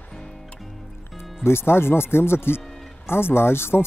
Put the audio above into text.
Do estádio nós temos aqui as lajes que estão